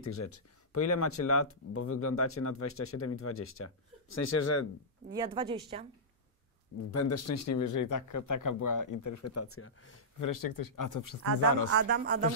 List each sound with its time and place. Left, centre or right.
0.0 s speech: left
5.1 s a woman's voice: centre
6.9 s speech: left
10.1 s speech: left
11.2 s speech: right